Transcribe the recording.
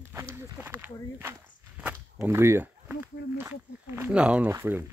Filme esta porcaria. Bom dia. Não filme essa porcaria. Não, não filmo.